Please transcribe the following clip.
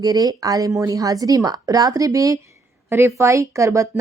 વગેરે આલેમોની હાજરીમાં રાત્રે બે રેફાઈ કરબતના.